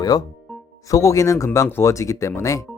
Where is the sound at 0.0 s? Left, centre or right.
Left.